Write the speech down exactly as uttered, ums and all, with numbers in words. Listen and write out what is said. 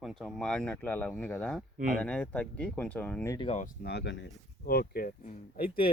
కొంచెం మాడినట్లు అలా ఉంది కదా, అది అనేది తగ్గి కొంచెం నీట్గా వస్తుంది ఆకు అనేది. ఓకే, అయితే.